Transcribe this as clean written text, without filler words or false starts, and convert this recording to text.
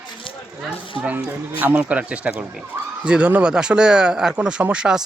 এবং আমল করার চেষ্টা করবে। জি, ধন্যবাদ। আসলে আর কোনো সমস্যা আছে?